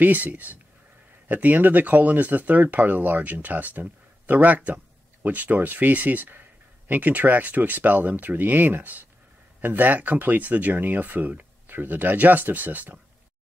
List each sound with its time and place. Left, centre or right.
0.0 s speech: right